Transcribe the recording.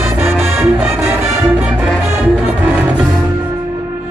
(no speech)